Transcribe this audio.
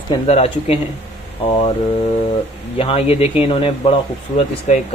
के अंदर आ चुके हैं और यहाँ ये देखें इन्होंने बड़ा खूबसूरत इसका एक।